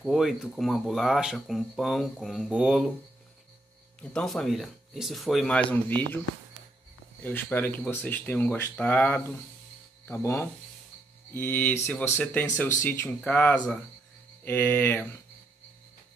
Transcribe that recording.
Biscoito, com uma bolacha, com um pão, com um bolo. Então, família, esse foi mais um vídeo. Eu espero que vocês tenham gostado, tá bom? E se você tem seu sítio em casa,